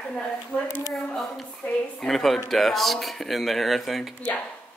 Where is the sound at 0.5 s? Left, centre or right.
Left.